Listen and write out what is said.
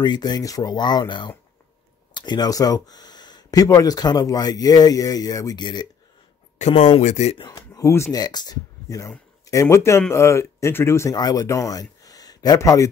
Things for a while now. You know, so people are just kind of like, yeah, we get it. Come on with it. Who's next? You know, and with them introducing Isla Dawn, that probably